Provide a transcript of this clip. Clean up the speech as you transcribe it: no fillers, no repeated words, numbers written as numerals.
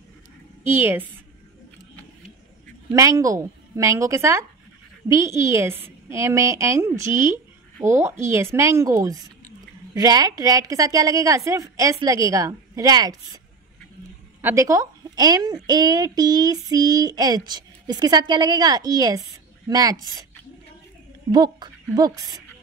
ES। Mango, mango के साथ भी ES, MANGOES, mangoes. Rat, rat के साथ क्या लगेगा? सिर्फ S लगेगा, रैट्स। अब देखो MATCH, इसके साथ क्या लगेगा? ES, mats. Book, books.